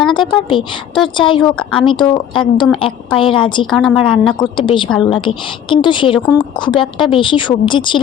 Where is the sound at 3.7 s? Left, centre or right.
Centre.